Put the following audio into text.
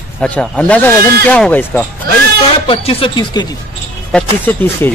अच्छा, अंदाजा वजन क्या होगा इसका? भाई इसका है 25 से 30 केजी। 25 से 30 केजी।